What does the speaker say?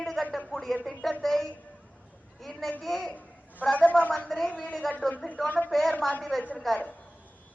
வீடு கட்டக்கூடிய திட்டத்தை இன்னைக்கு பிரதம மந்திரி வீடு கட்டும் திட்டம்னு பேர் மாத்தி வச்சிருக்காரு.